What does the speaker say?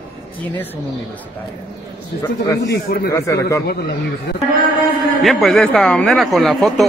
quién es un universitario. Gracias, rector. Bien, pues de esta manera, con la foto.